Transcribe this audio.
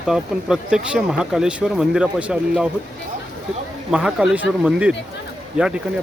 आता आपण प्रत्यक्ष महाकालेश्वर मंदिरापाशी आलेलो आहोत. महाकालेश्वर मंदिर या ठिकाणी.